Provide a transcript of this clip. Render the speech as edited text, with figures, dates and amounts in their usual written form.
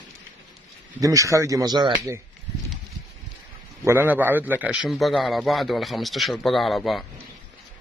دي مش خارج مزارع دي، ولا أنا بعرض لك 20 بقرة على بعض ولا 15 بقرة على بعض.